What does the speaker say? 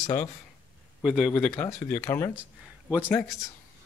Yourself with the class, with your comrades. What's next?